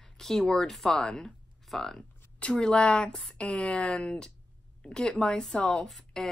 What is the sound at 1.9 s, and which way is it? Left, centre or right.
Speech, left.